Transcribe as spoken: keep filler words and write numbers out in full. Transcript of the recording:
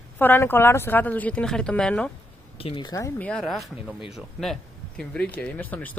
Φοράνε κολάρο στη γάτα τους γιατί είναι χαριτωμένο. Κυνηγάει μία αράχνη νομίζω. Ναι, την βρήκε, είναι στον ιστό.